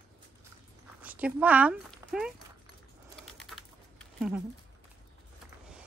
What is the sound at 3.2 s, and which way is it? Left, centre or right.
Bird, centre.